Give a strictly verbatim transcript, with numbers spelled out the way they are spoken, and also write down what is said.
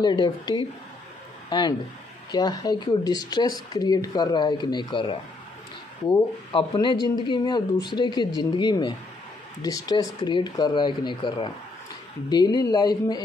मैलएडेप्टिव and क्या है कि वो डिस्ट्रेस क्रिएट कर रहा है कि नहीं कर रहा, वो अपने ज़िंदगी में और दूसरे की ज़िंदगी में डिस्ट्रेस क्रिएट कर रहा है कि नहीं कर रहा है। डेली लाइफ में।